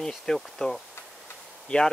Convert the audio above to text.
にしておくと、柔ら